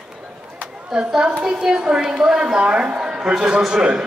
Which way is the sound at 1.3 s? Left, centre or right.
Right.